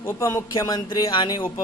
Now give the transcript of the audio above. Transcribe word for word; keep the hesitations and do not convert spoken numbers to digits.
उपमुख्यमंत्री आणि उप.